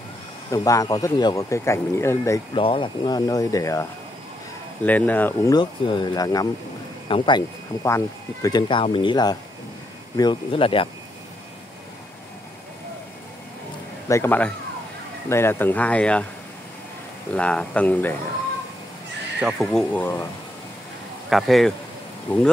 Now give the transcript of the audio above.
Tầng 3 có rất nhiều cây cảnh, mình nghĩ đấy đó là cũng nơi để lên uống nước rồi là ngắm cảnh tham quan từ trên cao, mình nghĩ là view cũng rất là đẹp. Đây các bạn ơi, đây là tầng 2, là tầng để cho phục vụ cà phê uống nước.